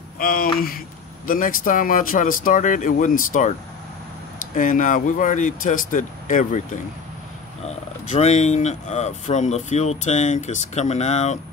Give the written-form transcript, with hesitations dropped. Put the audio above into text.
The next time I try to start it, it wouldn't start. And we've already tested everything. Drain from the fuel tank is coming out.